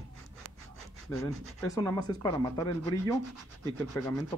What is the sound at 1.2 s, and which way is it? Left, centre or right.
Speech, centre.